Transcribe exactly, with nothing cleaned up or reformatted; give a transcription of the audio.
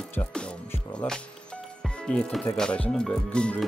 Cadde olmuş buralar. İ E T T garajının ve gümrüğün.